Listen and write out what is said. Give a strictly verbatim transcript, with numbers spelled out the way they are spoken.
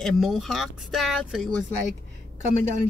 A mohawk style, so it was like coming down.